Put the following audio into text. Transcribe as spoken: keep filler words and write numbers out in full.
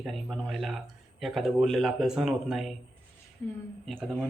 ठिकाणी बनवायला एखादं बोललेलं आपल्याला सहन होत नाही. हम्म. एखादं.